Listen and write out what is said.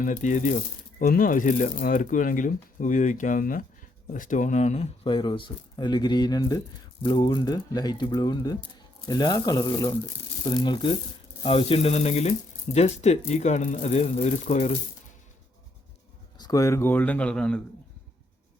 തീയതിയോ ഒന്നും ആവശ്യമില്ല. ആർക്ക് വേണമെങ്കിലും ഉപയോഗിക്കാവുന്ന സ്റ്റോണാണ് ഫൈറോസ്. അതിൽ ഗ്രീൻ ഉണ്ട്, ബ്ലൂ ഉണ്ട്, ലൈറ്റ് ബ്ലൂ ഉണ്ട്, എല്ലാ കളറുകളും ഉണ്ട്. അപ്പോൾ നിങ്ങൾക്ക് ആവശ്യമുണ്ടെന്നുണ്ടെങ്കിൽ ജസ്റ്റ് ഈ കാണുന്ന അതേ ഒരു സ്ക്വയർ ഗോൾഡൻ കളറാണിത്.